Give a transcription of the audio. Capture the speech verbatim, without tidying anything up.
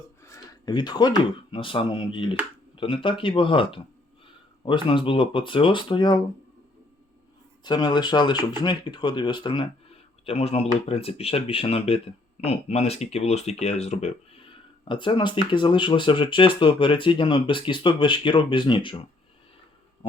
Відходів на самому ділі то не так і багато. Ось у нас було по Ц О стояло. Це ми лишали, щоб жмих підходив і остальне. Хоча можна було, в принципі, ще більше набити. Ну, в мене скільки було, стільки я і зробив. А це в нас тільки залишилося вже чисто, перецідяно, без кісток, без шкірок, без нічого.